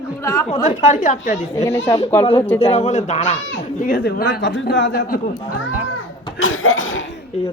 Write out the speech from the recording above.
ওদের গাড়ি আটকায় দিছে। এখানে সব গল্প হচ্ছে। বলে দাঁড়া, ঠিক আছে, ওরা কত আছে এত।